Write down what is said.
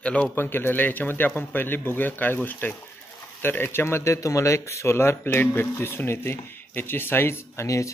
याला ओपन केलेलं आहे. याच्यामध्ये आपण पहिले बघूया काय गोष्ट आहे. तर याच्यामध्ये तुम्हाला एक सोलार प्लेट दिसून येते. याची साईज आणि याचं.